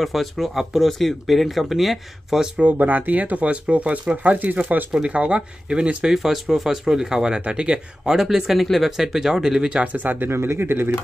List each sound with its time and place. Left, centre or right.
0.0 s speech: centre
2.6 s speech: right
4.9 s speech: right
6.0 s speech: centre
9.9 s speech: right
10.3 s speech: right